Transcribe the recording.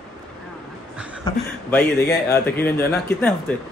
भाई ये देखें तकरीबन जो है ना कितने हफ्ते?